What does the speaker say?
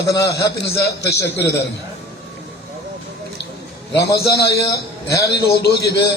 Adına hepinize teşekkür ederim. Ramazan ayı her yıl olduğu gibi.